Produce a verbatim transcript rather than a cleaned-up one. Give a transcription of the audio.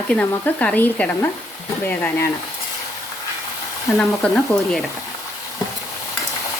ബാക്കി നമുക്ക് കറിയിൽ കിടന്ന് വേകാനാണ്. അത് നമുക്കൊന്ന് കോരിയെടുക്കാം.